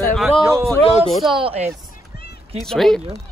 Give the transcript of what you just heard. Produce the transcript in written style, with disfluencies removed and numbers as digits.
We're all sorted. Keep them on you.